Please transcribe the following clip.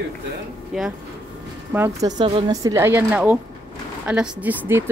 Yeah. Magsasara na sila. Ayan na oh. Alas 10 dito.